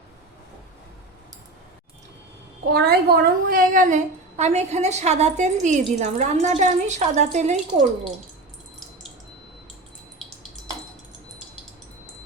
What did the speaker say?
কড়াই গরম হয়ে গেলে আমি এখানে সাদা তেল দিয়ে দিলাম। রান্নাটা আমি সাদা তেলেই করব।